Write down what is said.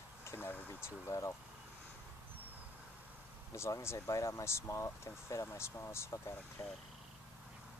Can never be too little. As long as they bite on my small, can fit on my smallest hook, I don't care.